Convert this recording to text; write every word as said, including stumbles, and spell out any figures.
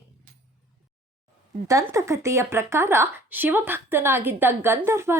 ದಂತಕಥೆಯ ಪ್ರಕಾರ ಶಿವಭಕ್ತನಾಗಿದ್ದ ಗಂಧರ್ವ.